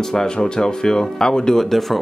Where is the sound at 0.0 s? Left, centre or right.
Centre.